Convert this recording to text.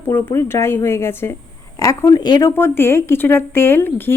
পুরোপুরি ড্রাই হয়ে গেছে। এখন এর ওপর দিয়ে কিছুটা তেল, ঘি।